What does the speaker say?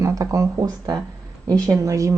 Na taką chustę jesienno-zimową.